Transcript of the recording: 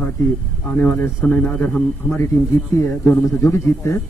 कि आने वाले समय में अगर हमारी टीम जीतती है, दोनों में से जो भी जीतते हैं।